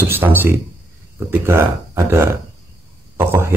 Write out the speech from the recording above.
Substansi ketika ada tokoh.